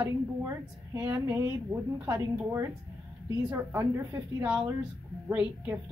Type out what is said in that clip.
Cutting boards, handmade wooden cutting boards. These are under $50. Great gift.